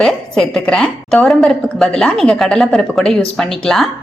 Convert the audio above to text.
சேர்த்துக்கிறேன். துவரம்பருப்புக்கு பதிலாக நீங்கள் கடலைப்பருப்பு கூட யூஸ் பண்ணிக்கலாம்.